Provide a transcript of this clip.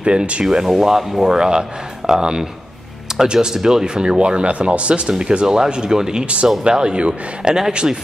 Into and a lot more adjustability from your water methanol system, because it allows you to go into each cell value and actually